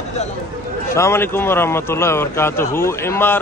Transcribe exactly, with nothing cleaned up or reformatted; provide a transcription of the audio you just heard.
अस्सलाम वालेकुम वरहमतुल्लाहि वबरकातुहू। M R.